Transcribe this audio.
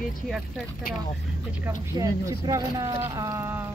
Větší akce, která teďka už je připravená a.